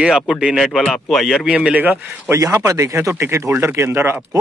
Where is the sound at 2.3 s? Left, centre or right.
Right.